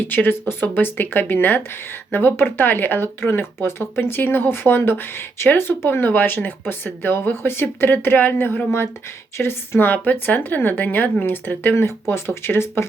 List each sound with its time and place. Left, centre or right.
0.0 s a woman's voice: left
11.8 s speech: left